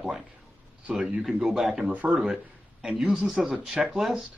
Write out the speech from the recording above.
Link so that you can go back and refer to it and use this as a checklist.